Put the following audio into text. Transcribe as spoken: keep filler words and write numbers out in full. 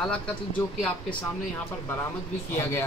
आला कत्ल जो कि आपके सामने यहाँ पर बरामद भी किया गया।